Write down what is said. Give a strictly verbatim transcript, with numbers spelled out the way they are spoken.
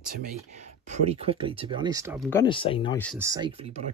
To me pretty quickly, to be honest. I'm gonna say nice and safely, but I